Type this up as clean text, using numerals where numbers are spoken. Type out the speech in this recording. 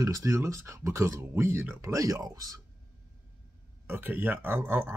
To the Steelers because we in the playoffs. Okay, yeah, I